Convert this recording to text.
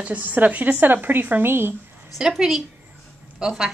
Just sit up. She just set up pretty for me. Sit up pretty. Oh, if I